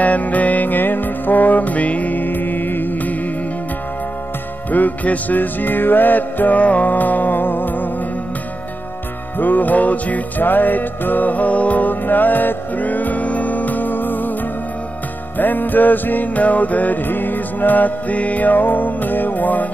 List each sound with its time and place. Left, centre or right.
0.0 s music: left
4.6 s music: left
9.4 s music: left
15.3 s music: left